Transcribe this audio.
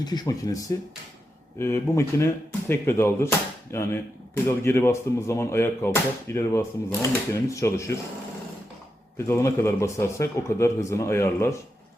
Dikiş makinesi. Bu makine tek pedaldır. Yani pedalı geri bastığımız zaman ayak kalkar, ileri bastığımız zaman makinemiz çalışır. Pedalına kadar basarsak o kadar hızını ayarlar.